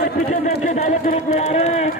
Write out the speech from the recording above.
पीछे के डायलॉग के रूप में आ रहे हैं।